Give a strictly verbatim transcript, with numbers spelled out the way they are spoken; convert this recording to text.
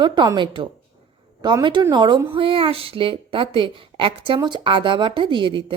Tomato. Tomato নরম হয়ে আসলে তাতে এক চামচ আদা বাটা দিয়ে দিতে।